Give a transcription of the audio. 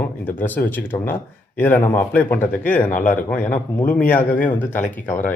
இந்த ப்ரஷ்ஷை வச்சுக்கிட்டோம்னா இதில் நம்ம அப்ளை பண்ணுறதுக்கு நல்லாயிருக்கும். ஏன்னா முழுமையாகவே வந்து தலைக்கு கவர்.